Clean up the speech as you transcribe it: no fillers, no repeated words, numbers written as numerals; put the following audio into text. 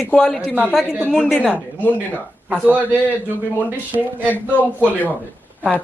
Quality মাথা কিন্তু মুন্ডি না। মুন্ডি না, কিন্তু যে যোগী মুন্ডি শিং একদম কলি হবে।